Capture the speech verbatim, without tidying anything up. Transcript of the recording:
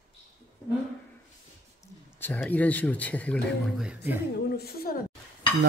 자, 이런 식으로 채색을 해보는 거예요. 예. 선생님 오늘 수선한.